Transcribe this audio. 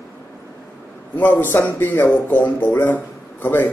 咁啊，佢身邊有個幹部咧，佢咪。